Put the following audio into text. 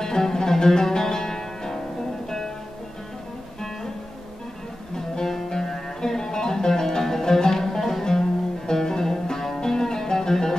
(no speech)